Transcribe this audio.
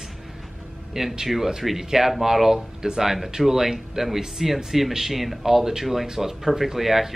Into a 3D CAD model, design the tooling, then we CNC machine all the tooling so it's perfectly accurate.